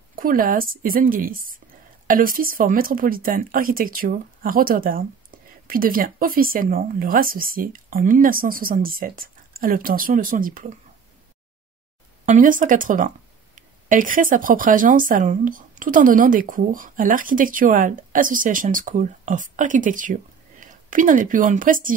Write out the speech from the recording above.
Koolhaas et Zenghelis à l'Office for Metropolitan Architecture à Rotterdam, puis devient officiellement leur associé en 1977 à l'obtention de son diplôme. En 1980, elle crée sa propre agence à Londres tout en donnant des cours à l'Architectural Association School of Architecture, puis dans les plus grandes prestigieuses